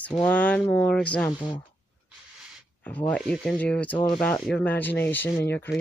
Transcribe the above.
It's one more example of what you can do. It's all about your imagination and your creativity.